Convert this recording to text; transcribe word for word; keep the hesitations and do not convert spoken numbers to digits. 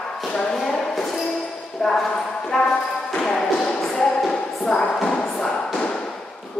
Front hand, two, back, back, catch, step, slide, slide.